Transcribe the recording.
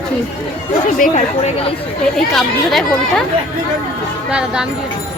বেকার পড়ে গেলেই। এই কাপগুলো দেখ কবিতা, দাদা দাম দিয়ে।